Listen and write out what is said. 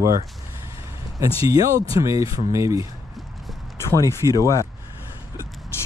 Were. And she yelled to me from maybe 20 feet away.